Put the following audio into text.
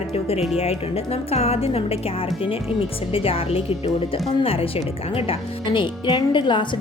ക്യാരറ്റൊക്കെ ready ആയിട്ടുണ്ട്. നമുക്ക് ആദ്യം നമ്മുടെ ക്യാരറ്റിനെ ഈ മിക്സറുടെ ജാറിലേക്ക് ഇട്ട് കൊടുത്ത് ഒന്ന് അരച്ചെടുക്കാം കേട്ടോ. അങ്ങനെ 2 ഗ്ലാസ്.